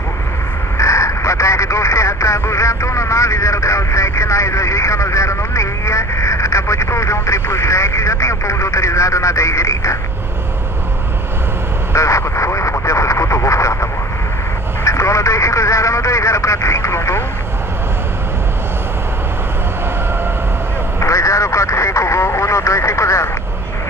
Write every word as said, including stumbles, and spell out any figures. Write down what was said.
Boa tarde, Gol Serra Tango, vento um nove zero grau sete, nós ajuste um zero no meia. Acabou de pousar um triplo sete, já tem o pouso autorizado na dez direita. Das condições, mantenha sua escuta, o Golf Serra Tango. Gol no dois cinco zero no dois zero quatro cinco, bom voo. dois zero quatro cinco, Gol um dois cinco zero.